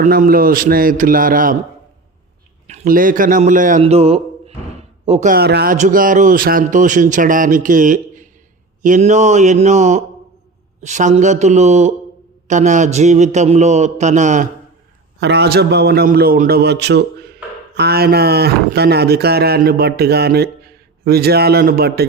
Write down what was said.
తరుణంలో స్నేహితులారా, లేఖనముల యందు ఒక రాజుగారు సంతోషించడానికి ఎన్నో ఎన్నో సంగతులు తన జీవితంలో తన రాజభవనంలో ఉండవచ్చు. ఆయన తన అధికారాన్ని బట్టి కానీ, విజయాలను బట్టి.